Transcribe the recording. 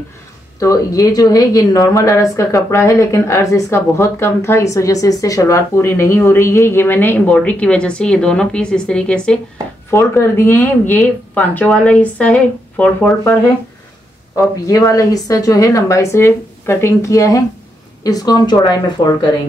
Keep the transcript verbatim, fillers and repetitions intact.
तो ये जो है ये नॉर्मल अर्ज़ का कपड़ा है, लेकिन अर्ज़ इसका बहुत कम था, इस वजह से इससे शलवार पूरी नहीं हो रही है। ये मैंने एम्ब्रॉयडरी की वजह से ये दोनों पीस इस तरीके से फोल्ड कर दिए हैं। ये पांचों वाला हिस्सा है, फोल्ड फोल्ड पर है, और ये वाला हिस्सा जो है लंबाई से कटिंग किया है, इसको हम चौड़ाई में फोल्ड करेंगे।